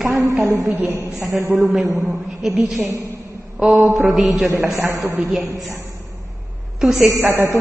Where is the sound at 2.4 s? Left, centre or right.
Centre.